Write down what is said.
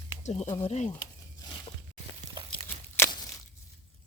ตัวนี้เอาบ่ได้นี่